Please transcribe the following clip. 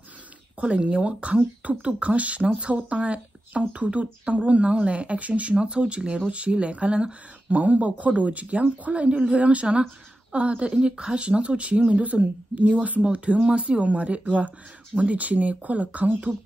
ཁོ་ལ་ཉེས་པ་གང་ཐུབ་ཐུབ་གང་ཞེད་སྣང་ཚ་བོ་བཏང་ཐུབ་ཐུབ་བཏང་རོགས་གནང་ལབ། ཨེག་ཤན་ཞེད་སྣང་ཚ་བོ་ཅིག་ལེན་རོགས་བྱེད་ལབ། ག་ལབ་ན་མ་འོངས་པ་ཁོ་འདྲ་བོ་ཅིག་ཡང་ཁོ་ལ་ཨེ་འདྲ་ལྷོད་ཡངས་བཞག་ན་ད་ཨེ་འདྲ་ག་ཞེད་སྣང་ཚ་བོ་བྱེད་ཀྱི་མི་འདུག་བསམ། གཉིས་པ་གསུམ་པ་དོན་མ་སྲིད་ཡོད་མ་རེད་ར། འོ་འདི་བྱས་ནས་ཁོ་ལ་གང་ཐུབ།